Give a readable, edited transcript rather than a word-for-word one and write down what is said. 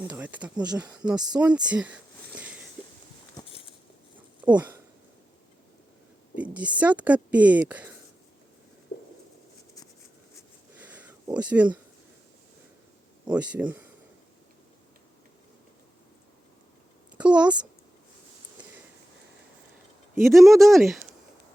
Давайте так, може, на сонці. О, 50 копеек. Ось він. Ось він. Клас. Йдемо далі.